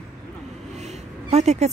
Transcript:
Poate că.